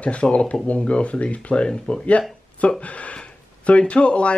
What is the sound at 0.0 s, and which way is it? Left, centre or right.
Speech, left.